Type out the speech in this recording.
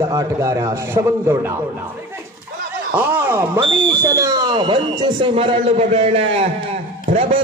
ಆಟಗಾರ ಶ್ರವಣ್ ಗೌಡ. ಆ ಮನೀಷನ ವಂಚಿಸಿ ಮರಳುವ ವೇಳೆ ಪ್ರಬಲ.